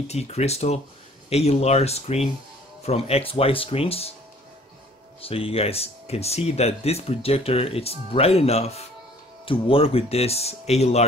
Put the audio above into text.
Crystal ALR screen from XYScreens. So you guys can see that this projector, it's bright enough to work with this ALR.